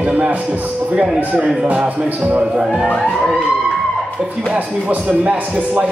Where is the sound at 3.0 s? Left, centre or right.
Centre.